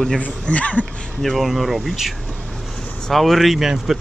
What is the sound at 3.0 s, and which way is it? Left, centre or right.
Speech, centre.